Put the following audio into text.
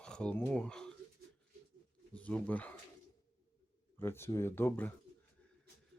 Холмова. Зубр працює добре.